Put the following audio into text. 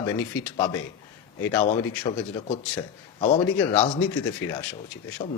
Benefit পাবে, এটা আওয়ামী লীগ সরকার যেটা করছে, আওয়ামী লীগের রাজনীতিতে ফিরে আসা উচিত। এসব।